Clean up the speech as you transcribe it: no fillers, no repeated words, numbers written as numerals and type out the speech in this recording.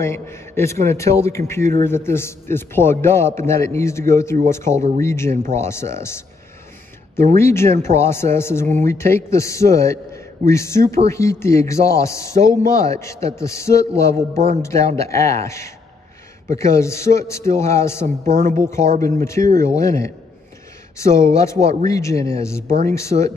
It's going to tell the computer that this is plugged up and that it needs to go through what's called a regen process. The regen process is when we take the soot, we superheat the exhaust so much that the soot level burns down to ash, because soot still has some burnable carbon material in it. So that's what regen is, is burning soot.